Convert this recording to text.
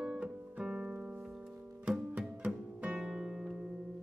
(no speech)